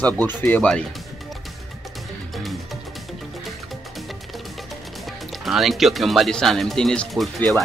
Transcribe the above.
Are good for your body. And then cucumber this and them thing is good for your body.